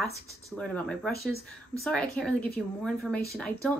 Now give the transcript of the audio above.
Asked to learn about my brushes. I'm sorry I can't really give you more information. I don't